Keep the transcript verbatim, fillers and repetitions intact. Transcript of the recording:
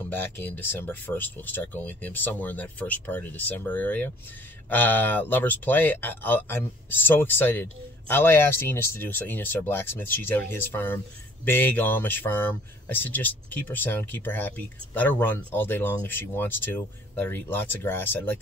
Come back in December first. We'll start going with him somewhere in that first part of December area. Uh, Lovers Play, I, I, I'm so excited. All I asked Enos to do, so Enos, our blacksmith, she's out at his farm, big Amish farm. I said, just keep her sound, keep her happy. Let her run all day long if she wants to. Let her eat lots of grass. I'd like